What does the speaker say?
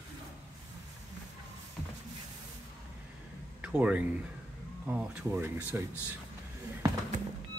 Touring, our touring suites.